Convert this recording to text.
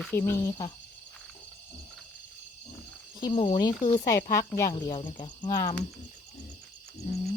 เคมีค่ะ ขี้หมูนี่คือใส่ผักอย่างเดียวนี่ก็งาม